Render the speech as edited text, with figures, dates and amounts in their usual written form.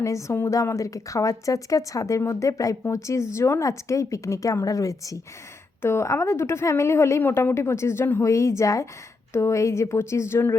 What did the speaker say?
মানে সমুদা আমাদেরকে খাওয়াচ্ছে আজকে। আর ছাদের মধ্যে প্রায় 25 জন আজকে এই পিকনিকে আমরা রয়েছি। তো আমাদের দুটো ফ্যামিলি হলেই মোটামুটি 25 জন হয়েই যায়। তো এই যে 25 জন।